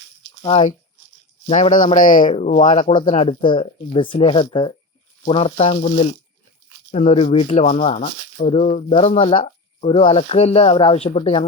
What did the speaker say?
Hi, ഞാൻ ഇവിടെ നമ്മുടെ വാഴക്കുളത്തിനടുത്ത് ബസ്ലേഹത്ത് പുണർത്താംകുന്നിൽ എന്നൊരു വീട്ടിൽ വന്നതാണ്. ഒരു വേറൊന്നുമല്ല, ഒരു അലക്കുകല്ല് അവരാവശ്യപ്പെട്ട് ഞങ്ങൾ.